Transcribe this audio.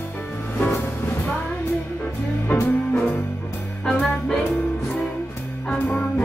Fly me to the moon and let me see. I'm on.